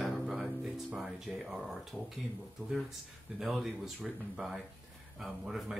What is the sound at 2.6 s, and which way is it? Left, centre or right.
Speech, right.